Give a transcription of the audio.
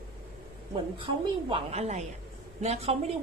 เหมือนเขาไม่หวังอะไรอะนะเขาไม่ได้